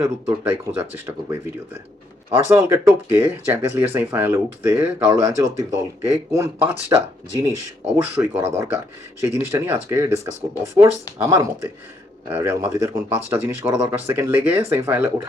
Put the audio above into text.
উত্তরটাই খোঁজার চেষ্টা করবো এই ভিডিওতে। আর্সেনালকে টপকে চ্যাম্পিয়ন্স লিগের সেমিফাইনালে উঠতে কার্লো অ্যানচেলত্তির দলকে কোন পাঁচটা জিনিস অবশ্যই করা দরকার, সেই জিনিসটা নিয়ে আজকে ডিসকাস করবো। অফকোর্স আমার মতে রিয়াল মাদ্রিদের কোন পাঁচটা জিনিস করা দরকার সেকেন্ড লেগে সেমিফাইনালে ওঠার।